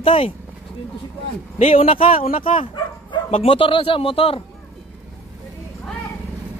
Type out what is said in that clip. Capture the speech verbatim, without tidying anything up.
Tay. Di, una ka, una ka. Magmotor lang siya, motor.